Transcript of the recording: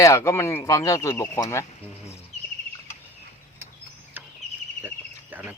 อ่ะก็มันความชอบส่วนบุคคลไหม จะเอาน้ำ